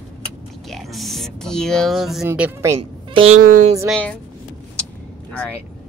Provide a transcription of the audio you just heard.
I got skills and different things, man. All right.